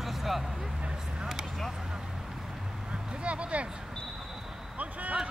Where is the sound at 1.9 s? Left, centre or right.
Centre.